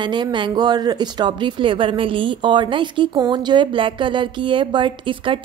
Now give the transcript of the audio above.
मैंने मैंगो और strawberry flavour में ली और ना इसकी कोन जो है ब्लैक कलर की है, बट इसका।